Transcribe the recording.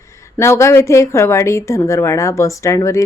नवगाव येथे खळवाडी धनगरवाडा बसस्टँडवरील.